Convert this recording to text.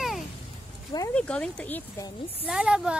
Where are we going to eat, Venice? Lalaba.